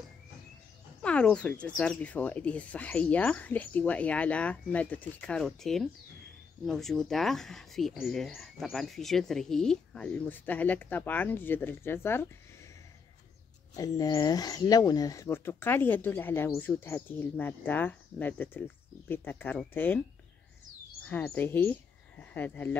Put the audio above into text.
معروف الجزر بفوائده الصحية لاحتوائه على مادة الكاروتين موجودة طبعا في جذره المستهلك، طبعا جذر الجزر. اللون البرتقالي يدل على وجود هذه المادة، مادة البيتا كاروتين. هذا.